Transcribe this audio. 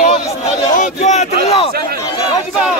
On doit être là.